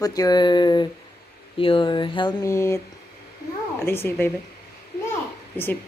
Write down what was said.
Put your helmet. No. Ate, say bye-bye. No. You say.